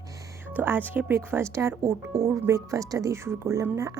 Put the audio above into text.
তো আজকে ব্রেকফাস্টটা আর ওর ব্রেকফাস্টটা দিয়ে শুরু করলাম না।